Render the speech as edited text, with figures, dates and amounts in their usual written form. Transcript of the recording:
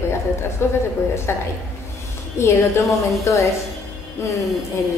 Podido hacer otras cosas, he podido estar ahí. Y el otro momento es el